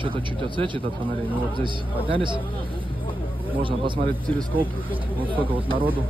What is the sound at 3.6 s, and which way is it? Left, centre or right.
Speech, centre.